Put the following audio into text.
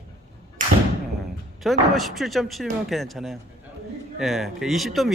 저 정도면 17.7이면 괜찮아요. 예, 20도.